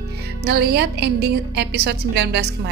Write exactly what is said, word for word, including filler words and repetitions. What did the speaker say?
Ngeliat ending episode sembilan belas kemarin.